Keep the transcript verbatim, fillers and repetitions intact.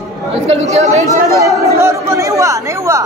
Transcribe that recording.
Anushka, look here, wait, wait, wait. रुको रुको, नहीं हुआ, नहीं हुआ।